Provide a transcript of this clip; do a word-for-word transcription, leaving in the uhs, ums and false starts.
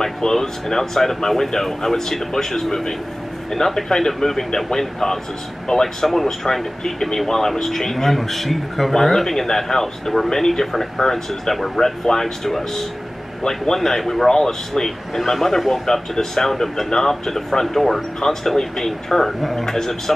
My clothes and outside of my window, I would see the bushes moving. And not the kind of moving that wind causes, but like someone was trying to peek at me while I was changing. No sheet to cover that. While living in that house, there were many different occurrences that were red flags to us. Like one night we were all asleep, and my mother woke up to the sound of the knob to the front door constantly being turned, Uh-oh. as if someone